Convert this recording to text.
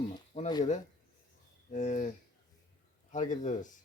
Ona göre hareket ederiz.